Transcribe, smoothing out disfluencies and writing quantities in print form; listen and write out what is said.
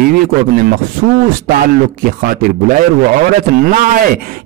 बीवी को अपने मखसूस ताल्लुक़ की खातिर बुलाए और वो औरत ना आए।